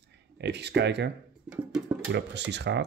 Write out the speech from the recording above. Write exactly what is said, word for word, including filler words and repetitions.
Even kijken hoe dat precies gaat.